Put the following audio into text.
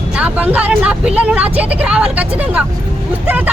నా బంగారం, నా పిల్లలు నా చేతికి రావాలి ఖచ్చితంగా. ఉత్తర.